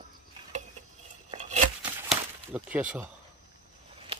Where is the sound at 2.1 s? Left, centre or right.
Centre.